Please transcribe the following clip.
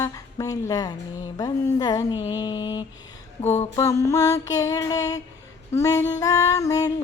ಮೆಲ್ಲನೆ ಬಂದನೆ. ಗೋಪಮ್ಮ ಕೇಳೆ ಮೆಲ್ಲ ಮೆಲ್ಲ.